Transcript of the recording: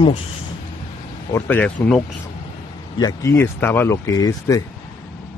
Ahorita ya es un Oxxo. Y aquí estaba lo que este.